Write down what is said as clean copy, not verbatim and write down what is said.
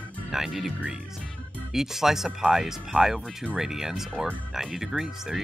90 degrees. Each slice of pi is pi over 2 radians, or 90 degrees. There you